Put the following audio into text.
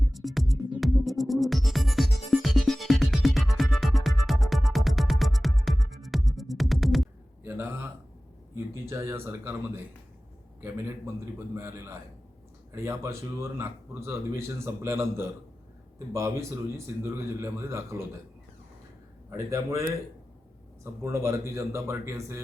यांना युतीच्या या सरकारमध्ये कॅबिनेट मंत्रिपद मिळालेलं आहे आणि या पार्श्वभूमीवर नागपूरचं अधिवेशन संपल्यानंतर ते 22 रोजी सिंधुदुर्ग जिल्ह्यामध्ये दाखल होत आहेत आणि त्यामुळे संपूर्ण भारतीय जनता पार्टी असेल.